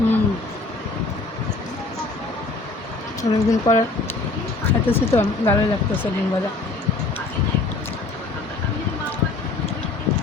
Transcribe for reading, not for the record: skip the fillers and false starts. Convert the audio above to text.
অনেকদিন পরে খাইতেছি তো ভালোই লাগতেছে ডিম ভাজা।